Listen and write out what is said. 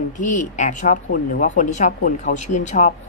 ที่แอบชอบคุณหรือว่าคนที่ชอบคุณเขาชื่นชอบ